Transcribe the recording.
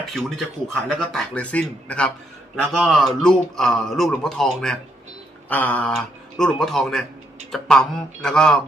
ผิวนี่จะขรุขระแล้วก็แตกเรซินนะครับ แล้วก็รูปหลวงพ่อทองเนี่ย รูปหลวงพ่อทองเนี่ยจะปั๊มแล้วก็